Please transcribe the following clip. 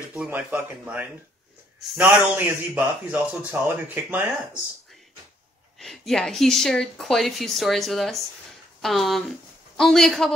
Blew my fucking mind. Not only is he buff, he's also tall and could kick my ass. Yeah, he shared quite a few stories with us. Only a couple.